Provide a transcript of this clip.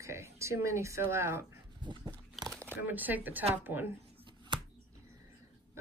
Okay, too many fell out. I'm going to take the top one.